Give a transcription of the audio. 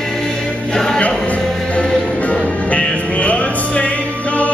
Go. His blood-stained.